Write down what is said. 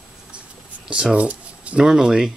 So normally